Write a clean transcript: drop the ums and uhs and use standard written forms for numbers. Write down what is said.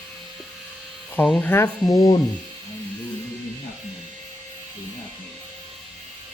ของ Half Moon Rune Half Moon Rune Half Moon.